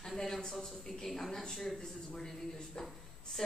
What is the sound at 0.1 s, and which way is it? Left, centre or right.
A man's voice, centre.